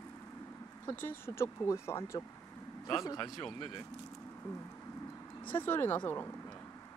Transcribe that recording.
그치? 저쪽 보고 있어, 안쪽. 난 관심 없네 쟤. 응. 새소리 나서 그런 거. 어.